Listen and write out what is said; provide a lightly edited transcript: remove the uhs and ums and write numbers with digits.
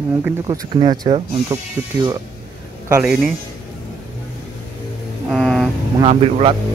Mungkin cukup segini aja untuk video kali ini, mengambil ulat.